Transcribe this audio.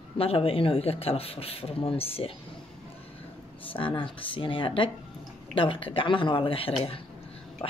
Ma rabo inuu iga kala furfurmo, mise saanaan ka siinayaa dhag dhabarka, gacmahana waa laga xirayaa.